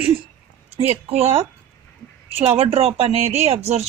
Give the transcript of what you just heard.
ఎక్కువ flower drop అనేది observe.